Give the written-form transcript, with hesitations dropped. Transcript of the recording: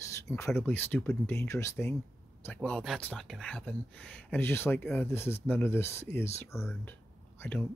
incredibly stupid and dangerous thing. It's like, well, that's not going to happen. And it's just like, none of this is earned. I don't.